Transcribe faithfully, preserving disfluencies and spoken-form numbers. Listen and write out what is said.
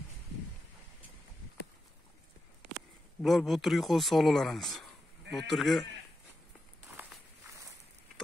Bular bo'tirgi qo'z soliqlarimiz. Bo'tirgi.